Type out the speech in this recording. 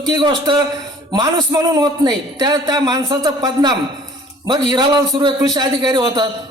ती गोष्ट माणूस म्हणून होत नाही, त्या त्या माणसाचं पदनाम. मग हिरालाल सुर्वे कृषी अधिकारी होतात.